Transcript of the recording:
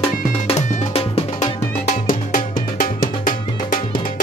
(no speech)